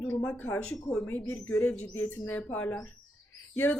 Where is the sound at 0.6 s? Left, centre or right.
Centre.